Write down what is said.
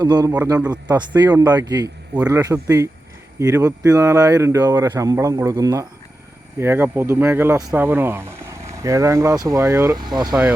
എന്ന് പറഞ്ഞുകൊണ്ടൊരു തസ്തിക ഉണ്ടാക്കി 1,24,000 രൂപ വരെ ശമ്പളം കൊടുക്കുന്ന ഏക പൊതുമേഖലാ സ്ഥാപനമാണ്. 7ാം ക്ലാസ് പാസ്സായവർ.